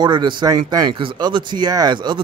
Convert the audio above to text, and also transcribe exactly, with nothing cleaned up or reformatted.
Order the same thing, because other T Is, other